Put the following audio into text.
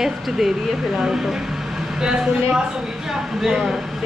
Test दे रही है फिलहाल तो। हाँ।